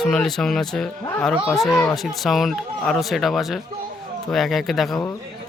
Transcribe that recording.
সোনালি sound আছে, আরও পাশে অসিত সাউন্ড, আরও সেট আপ আছে। তো একে একে দেখাবো।